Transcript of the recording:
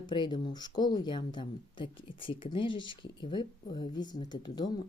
Прийдемо в школу, я вам дам ці книжечки, і ви візьмете додому.